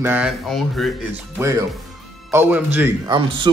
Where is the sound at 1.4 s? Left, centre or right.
Centre.